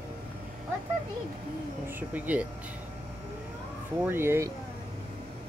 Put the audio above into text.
What are they What should we get? 48.